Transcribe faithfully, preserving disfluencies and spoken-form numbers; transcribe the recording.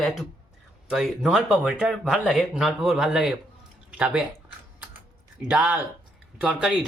একটু ওই নল পাপড়, এটা ভাল লাগে, নল পাপড় ভাল লাগে। তারপরে ডাল তরকারি।